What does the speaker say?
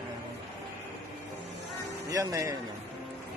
Yan may ano.